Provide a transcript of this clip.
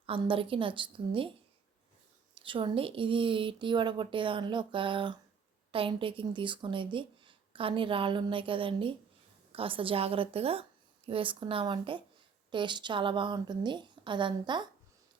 అందరికీ నచ్చుతుంది. చూడండి, ఇది టీ వడపట్టే దానిలో ఒక టైం టేకింగ్ తీసుకునేది. కానీ రాళ్ళు ఉన్నాయి కదండి, కాస్త జాగ్రత్తగా వేసుకున్నామంటే టేస్ట్ చాలా బాగుంటుంది. అదంతా.